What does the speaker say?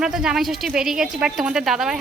আমরা তো জামাই ষষ্ঠী বেরিয়ে গেছি, বাট তোমাদের দাদাভাই।